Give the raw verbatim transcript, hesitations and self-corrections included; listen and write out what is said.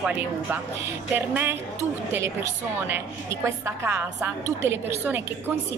Quale uva. Per me tutte le persone di questa casa, tutte le persone che considerano